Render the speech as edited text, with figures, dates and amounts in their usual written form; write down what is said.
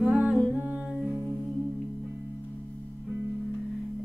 My line.